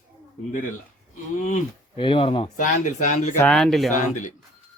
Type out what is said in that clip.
സുന്ദരിയല്ല. പേര് മറന്നോ? Sandal, sandal. Sandal, ആ. സാൻഡിൽ.